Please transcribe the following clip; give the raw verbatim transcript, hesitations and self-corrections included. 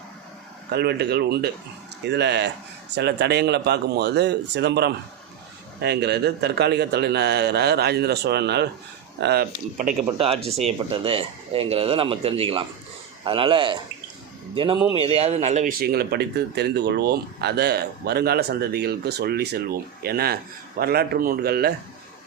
கல்வெட்டுகள் உண்டு. இதில் சில தடயங்களை பார்க்கும்போது சிதம்பரம்ங்கிறது தற்காலிக தலைநகராக ராஜேந்திர சோழனால் படைக்கப்பட்டு ஆட்சி செய்யப்பட்டதுங்கிறத நம்ம தெரிஞ்சுக்கலாம். அதனால் தினமும் எதையாவது நல்ல விஷயங்களை படித்து தெரிந்து கொள்வோம். அதை வருங்கால சந்ததிகளுக்கு சொல்லி செல்வோம். ஏன்னா வரலாற்று நூல்களில்.